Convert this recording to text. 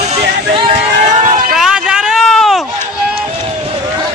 कहाँ जा रहे हो?